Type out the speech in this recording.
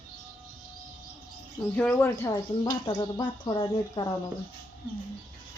मग हेळ वर ठेवायचं आणि भाताचा भात थोडा नीट करावा लागेल.